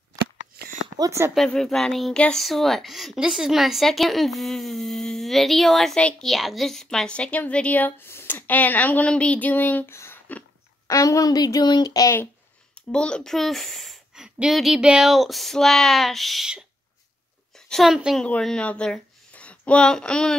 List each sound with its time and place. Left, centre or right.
1.3 s a woman's voice: centre
2.1 s speech: centre
2.4 s a woman's voice: centre; by 9.9 s left
9.9 s a sound: left
10.9 s speech: left
12.9 s a child's voice: centre
17.6 s a woman's voice: centre